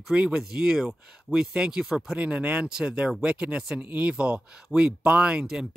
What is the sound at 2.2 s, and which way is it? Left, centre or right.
Speech, right.